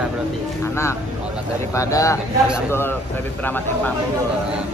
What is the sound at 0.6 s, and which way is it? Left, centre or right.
Speech, centre.